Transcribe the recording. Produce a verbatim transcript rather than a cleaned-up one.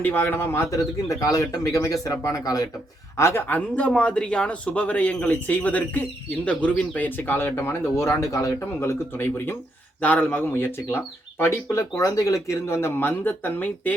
வாகனமாக மாத்துறதுக்கு இந்த காலகட்டம் மிக மிக சிறப்பான காலகட்டம். ஆக அந்த மாதிரியான சுபவிரயங்களை செய்வதற்கு இந்த குருவின் பயிற்சி காலகட்டமான இந்த ஓராண்டு காலகட்டம் உங்களுக்கு துணை புரியும். தாராளமாக முயற்சிக்கலாம். படிப்புல குழந்தைகளுக்கு இருந்து வந்த மந்தத்தன்மை.